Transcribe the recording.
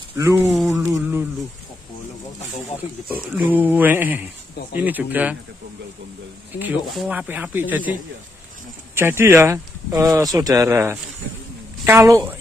Lu lu lu lu. Lu ini juga. Oh, apik-apik. Jadi ya, saudara, kalau